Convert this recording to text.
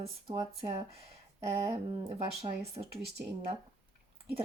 Sytuacja Wasza jest oczywiście inna. I